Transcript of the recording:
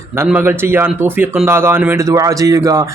നന്മകൾ ചെയ്യാൻ തൗഫീഖ് ഉണ്ടാകാൻ വേണ്ടി ദുആ ചെയ്യുക.